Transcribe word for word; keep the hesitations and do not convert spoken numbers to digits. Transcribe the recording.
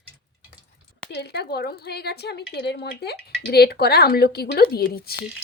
তেলটা গরম হয়ে গেছে, আমি তেলের মধ্যে গ্রেট করা আমলকিগুলো দিয়ে দিচ্ছি।